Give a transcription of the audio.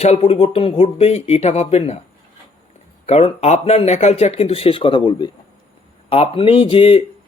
বিশাল পরিবর্তন ঘটবেই এটা ভাববেন না, কারণ আপনার ন্যাকাল চ্যাট কিন্তু শেষ কথা বলবে। আপনি যে